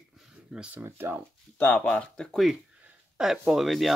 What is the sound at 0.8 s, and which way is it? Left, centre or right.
Speech, right.